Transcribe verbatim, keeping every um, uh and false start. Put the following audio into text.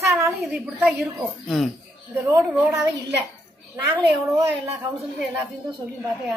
ஆனாலும் இது இப்படித்தான் இருக்கும். இந்த ரோடு ரோடாவே இல்லை. நாங்களும் எவ்வளவோ எல்லா கவுன்சிலரும் எல்லாத்தையும் தான் சொல்லி பார்த்தோம்.